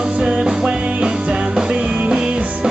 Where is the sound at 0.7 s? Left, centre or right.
Right.